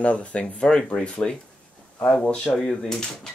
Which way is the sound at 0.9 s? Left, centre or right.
Left.